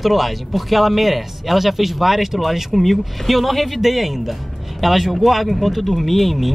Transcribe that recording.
Trollagem, porque ela merece. Ela já fez várias trollagens comigo e eu não revidei ainda. Ela jogou água enquanto eu dormia em mim.